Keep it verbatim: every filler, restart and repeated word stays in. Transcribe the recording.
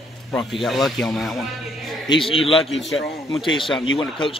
Bronco, you got lucky on that one. He's you lucky. I'm gonna tell you something. You went to Coach.